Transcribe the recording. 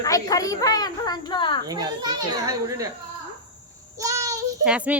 అవి కరిగిపోయాయి అంత దాంట్లో. ఏం కాదు. యాస్మిన్.